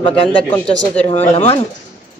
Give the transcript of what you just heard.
Para que andar con todos esos dirham en la mano.